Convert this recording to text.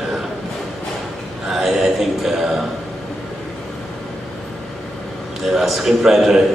I think the scriptwriter.